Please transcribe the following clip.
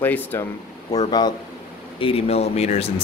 Placed them were about 80 millimeters in